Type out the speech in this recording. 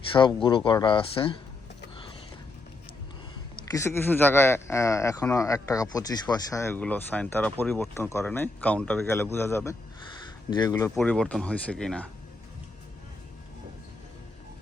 সব গুঁড়ো করা আছে। কিছু কিছু জায়গায় এখনও 1 টাকা 25 পয়সা, এগুলো সাইন তারা পরিবর্তন করে নাই। কাউন্টারে গেলে বোঝা যাবে যে এগুলোর পরিবর্তন হয়েছে কিনা।